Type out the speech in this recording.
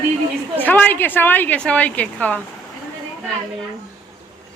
সবাইকে সবাইকে সবাইকে খাওয়া।